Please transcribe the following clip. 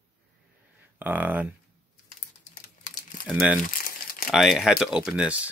And then I had to open this.